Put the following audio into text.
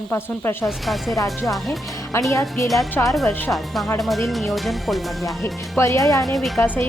पासून प्रशासकाचे राज्य आहे आणि यात गेल्या 4 वर्षात महाडमधील नियोजन कोलमडले आहे. पर्यायाने विकासही.